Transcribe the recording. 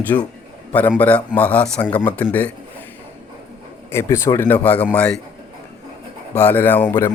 പരമ്പര മഹാസംഗമത്തിന്റെ എപ്പിസോഡിന്റെ ഭാഗമായി ബാലരാമപുരം.